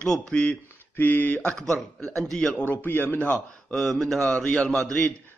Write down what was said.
مطلوب في أكبر الأندية الأوروبية، منها ريال مدريد.